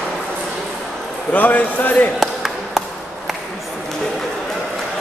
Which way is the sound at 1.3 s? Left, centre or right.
Left.